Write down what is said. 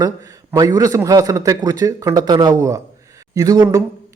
മയൂരസിംഹാസനത്തെക്കുറിച്ച് കണ്ടെത്താനാവുക. ഇതുകൊണ്ടും.